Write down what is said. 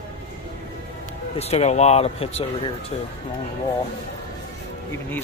They still got a lot of pits over here too, along the wall. Even these.